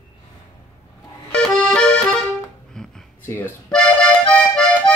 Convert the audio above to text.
Sí, esto.